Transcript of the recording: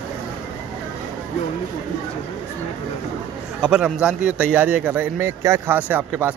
ये only kurti pieces है, इसमें कलर है। अपन रमज़ान की जो तैयारियां कर रहे हैं, इनमें क्या खास है आपके पास?